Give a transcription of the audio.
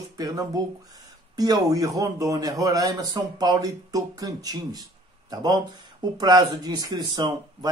Pernambuco, Piauí, Rondônia, Roraima, São Paulo e Tocantins, tá bom? O prazo de inscrição vai